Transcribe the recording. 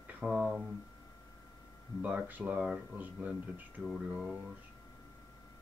Com\Splendid Studios.